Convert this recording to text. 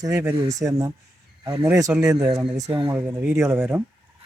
பெரிய விஷயம்தான். அவர் நிறைய சொல்லியிருந்தார். அந்த விஷயம் உங்களுக்கு அந்த வீடியோவில் வரும்.